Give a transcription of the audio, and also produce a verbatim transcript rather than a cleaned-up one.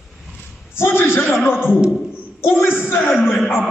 Futhi njengalokhu kumiselwe.